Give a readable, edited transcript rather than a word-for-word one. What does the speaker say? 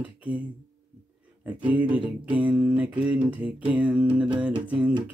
Again. I did it again, I couldn't take in, but it's in the